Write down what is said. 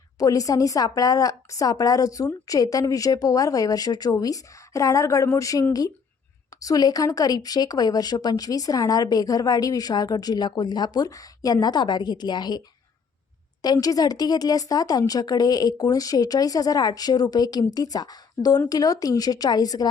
पोलिसांनी सापळा रचून चेतन विजय पोवार, वयवर्ष 24, राहणार गडमुडशिंगी, सुलेखान करीब शेख, वयवर्ष 25, राहणार बेघरवाडी, विशाळगड, जिल्हा कोल्हापूर यांना ताब्यात घेतले आहे. त्यांची झडती घेतली असता त्यांच्याकडे एकूण 46,800 रुपये किमतीचा 2 किलो 340 ग्रॅम.